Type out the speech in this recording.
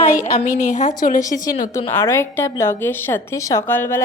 High, আমি নেহা, চলে এসেছি নতুন আরও একটা ব্লগের সাথে। সকালবেলা।